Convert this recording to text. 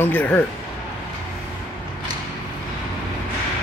Don't get hurt.